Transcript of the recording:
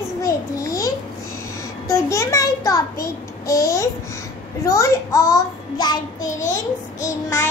Vidhi. Today my topic is role of grandparents in my